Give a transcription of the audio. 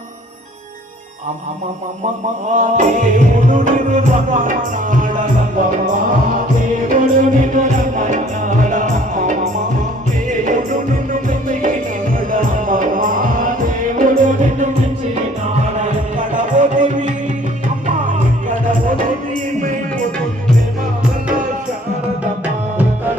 అమ్మమ్మ, దేవుడు నిన్ను రమ్మన్నాడమ్మమ్మ. దేవుడు నిన్ను రమ్మన్నాడా. అమ్మమ్మ, దేవుడు నిన్ను మెచ్చినాడమ్మమ్మ. దేవుడు నిన్ను మెచ్చినాడా. ఎక్కడ పోతివి అమ్మ, ఎక్కడ పోతివి, ఏమైపోతివి ప్రేమ గల శారదమ్మ.